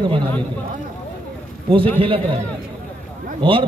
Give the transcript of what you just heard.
बना लेते रहे, उसे खेलत रहे। और।